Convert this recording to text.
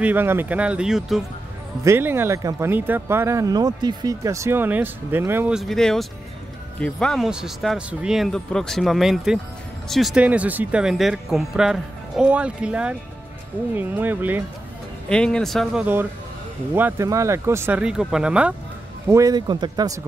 Suscriban a mi canal de YouTube, denle a la campanita para notificaciones de nuevos videos que vamos a estar subiendo próximamente. Si usted necesita vender, comprar o alquilar un inmueble en El Salvador, Guatemala, Costa Rica, Panamá, puede contactarse.